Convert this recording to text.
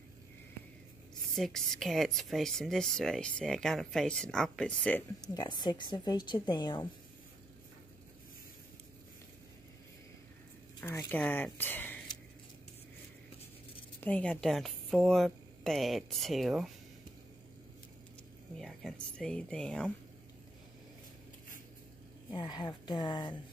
Six cats facing this way. See, I got them facing opposite. I got six of each of them. I think I done four beds here. Y'all can see them. I have done.